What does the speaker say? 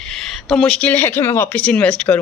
तो मुश्किल है कि मैं वापस इन्वेस्ट करूँ।